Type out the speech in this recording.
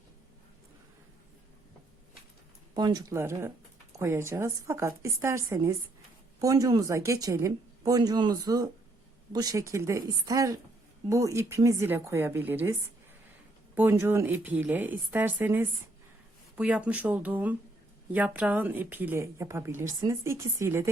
Boncukları koyacağız. Fakat isterseniz boncuğumuza geçelim. Boncuğumuzu bu şekilde ister bu ipimiz ile koyabiliriz. Boncuğun ipiyle, isterseniz bu yapmış olduğum yaprağın ipiyle yapabilirsiniz. İkisiyle de.